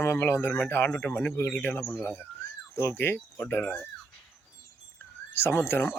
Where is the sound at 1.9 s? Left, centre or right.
Left.